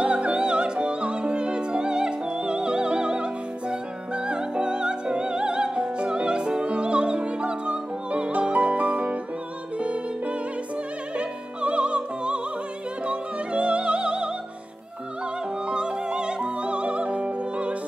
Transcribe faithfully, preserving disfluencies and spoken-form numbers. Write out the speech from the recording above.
歌唱一起唱，现代化建设雄伟又壮观，革命百岁，国乐东来哟，难忘的歌。